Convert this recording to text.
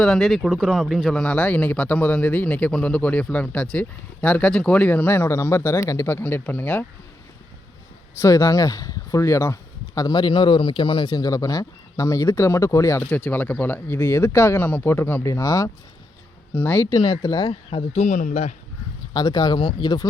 20ஆம் தேதி கொடுக்குறோம் அப்படின்னு சொன்னனால இன்றைக்கி 19ஆம் தேதி இன்றைக்கே கொண்டு வந்து கோழியை ஃபுல்லாக விட்டாச்சு. யாருக்காச்சும் கோழி வேணும்னா என்னோடய நம்பர் தரேன், கண்டிப்பாக கான்டாக்ட் பண்ணுங்கள். ஸோ இதாங்க ஃபுல் இடம். அது மாதிரி இன்னொரு ஒரு முக்கியமான விஷயம் சொல்ல போகிறேன். நம்ம இதுக்குள்ள மட்டும் கோழியை அடைச்சி வச்சு வளர்க்க போகல. இது எதுக்காக நம்ம போட்டிருக்கோம் அப்படின்னா, நைட்டு நேரத்தில் அது தூங்கணும்ல, அதுக்காகவும் இது ஃபுல்லாக.